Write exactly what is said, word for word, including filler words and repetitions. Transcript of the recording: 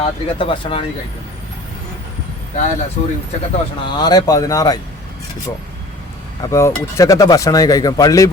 രാത്രിക്കത്തെ ഭക്ഷണമാണ് ഈ കഴിക്കുന്നത്. അല്ല, സോറി, ഉച്ചക്കത്തെ ഭക്ഷണം. ആറ് പതിനാറായി ഇപ്പോൾ. അപ്പോൾ ഉച്ചക്കത്തെ ഭക്ഷണമായി കഴിക്കാം. പള്ളി.